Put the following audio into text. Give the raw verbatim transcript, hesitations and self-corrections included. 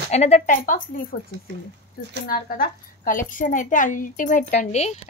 Another type of leaf వచ్చేసింది. చూస్తున్నారు కదా, కలెక్షన్ అయితే అల్టిమేట్ అండి.